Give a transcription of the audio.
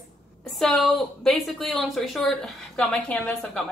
So basically, long story short, I've got my canvas, I've got my